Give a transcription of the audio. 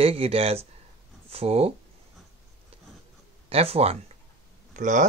Take it as 4 F1 plus.